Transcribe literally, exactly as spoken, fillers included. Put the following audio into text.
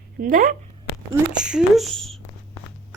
Hem de üç yüz.